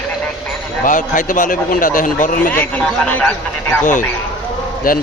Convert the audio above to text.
বা খাইতে ভালো হইব কোনটা দেখেন, বড়ের মধ্যে কই দেন।